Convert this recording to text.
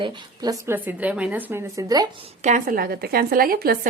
Plus plus ಇದ್ರೆ, minus minus ಇದ್ರೆ cancel ಆಗುತ್ತೆ. ಕ್ಯಾನ್ಸಲ್ ಆಗಿ ಪ್ಲಸ್.